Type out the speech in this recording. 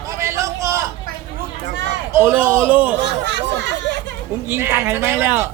เป็นโลโก้ โอโลโอโล อุ้งอิงตั้งให้ไหมแล้ว